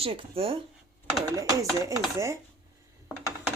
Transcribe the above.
Çıktı. Böyle eze eze.